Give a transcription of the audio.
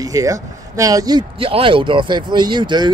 Here. Now, I order off Evri, you do.